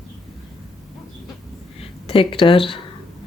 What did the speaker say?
Tekrar.